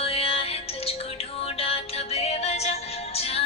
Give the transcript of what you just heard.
है तुझको ढूंढा था बेवजह।